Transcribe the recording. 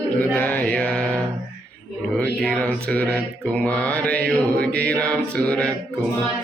Raya Yogi Ram Surat Kumar Yogi Ram Surat Kumar.